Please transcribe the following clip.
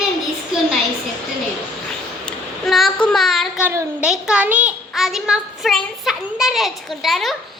నేను తీసుకున్నా ఈ సెట్ నేను. నాకు మార్కర్ ఉండే, కానీ అది మా ఫ్రెండ్స్ అందరు తెచ్చుకుంటారు.